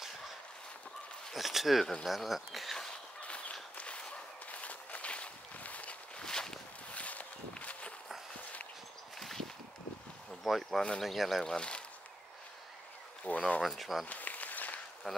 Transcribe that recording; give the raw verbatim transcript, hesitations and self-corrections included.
There's two of them now, look. A white one and a yellow one. Or an orange one.